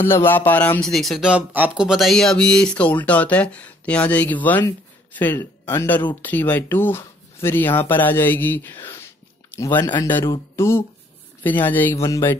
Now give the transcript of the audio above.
मतलब आप आराम से देख सकते हो। अब आपको पता ही है, अभी ये इसका उल्टा होता है, तो यहाँ आ जाएगी 1, फिर √3/2, फिर यहाँ पर आ जाएगी 1 √2, फिर यहाँ आ जाएगी 1।